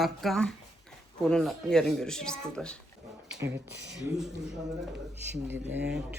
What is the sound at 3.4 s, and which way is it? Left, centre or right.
Speech, right.